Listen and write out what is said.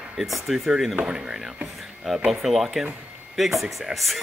It's 3:30 in the morning right now. Bunk for lock-in, big success.